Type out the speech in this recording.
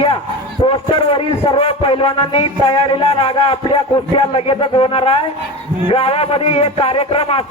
या पोस्टरवरील सर्व पैलवानांनी तयारीला लागा, आपल्या कुस्त्या लगेचच होणार आहे. गावामध्ये एक कार्यक्रम.